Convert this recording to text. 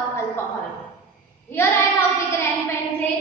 Alcohol. Here I have taken N-pentane.